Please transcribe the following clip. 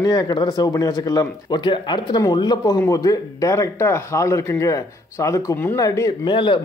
தனியாக கிட்டத்தட்ட சர்வ் பண்ணி வச்சுக்கலாம். ஓகே, அடுத்து நம்ம உள்ளே போகும்போது டைரெக்டாக ஹால் இருக்குங்க. ஸோ அதுக்கு முன்னாடி மேலே